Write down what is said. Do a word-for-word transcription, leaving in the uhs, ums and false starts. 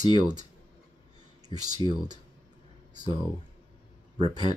Sealed. You're sealed. So repent.